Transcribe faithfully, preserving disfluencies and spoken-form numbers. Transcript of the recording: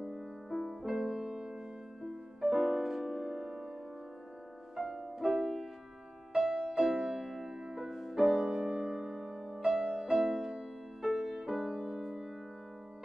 (no speech)